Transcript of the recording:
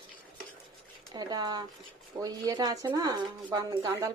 এটা ওই ইয়েটা আছে না, গাঁদাল।